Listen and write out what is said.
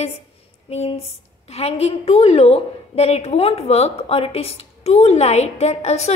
Means hanging too low, then it won't work, or it is too light, then also